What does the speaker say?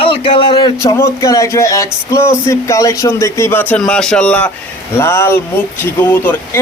লাল কালারের চমৎকার একটা এক্সক্লুসিভ কালেকশন দেখতেই পাচ্ছেন মাশাআল্লাহ, লাল মুখী কবুতর।